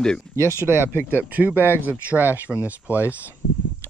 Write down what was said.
Do. Yesterday I picked up 2 bags of trash from this place.